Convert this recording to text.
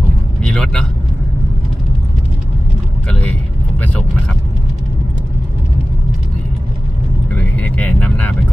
ผมมีรถเนาะ ก็เลยผมไปส่งนะครับ ก็เลยให้แกนำหน้าไปก่อน